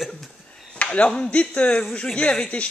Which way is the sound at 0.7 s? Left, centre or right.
Left.